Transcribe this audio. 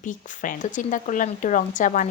Big fan. তো চিন্তা করলাম একটু রং চা বানিয়ে।